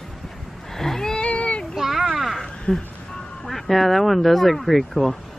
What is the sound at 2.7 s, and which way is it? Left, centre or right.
Speech, left.